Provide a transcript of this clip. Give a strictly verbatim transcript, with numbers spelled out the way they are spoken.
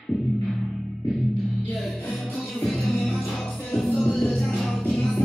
Yeah, 그게 리듬에 맞춰 새로운 flow들을 장전.